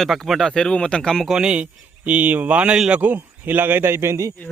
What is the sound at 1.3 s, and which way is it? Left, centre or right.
Speech, centre.